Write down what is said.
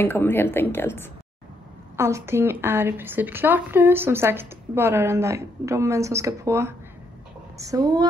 Den kommer helt enkelt. Allting är i princip klart nu. Som sagt, bara den där rommen som ska på. Så.